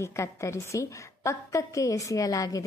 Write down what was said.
ಕತ್ತರಿಸಿ ಪಕ್ಕಕ್ಕೆ ಎಸೆಯಲಾಗಿದೆ.